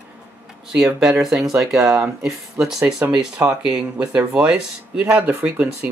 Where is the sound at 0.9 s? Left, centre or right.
Centre.